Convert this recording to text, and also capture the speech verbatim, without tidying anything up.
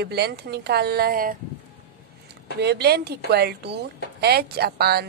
Wavelength निकालना है। Wavelength equal to h upon.